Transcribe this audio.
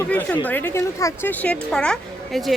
খুবই সুন্দর। এটা কিন্তু থাকছে শেড করা, এই যে।